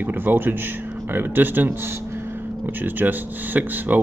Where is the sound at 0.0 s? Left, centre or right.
Right.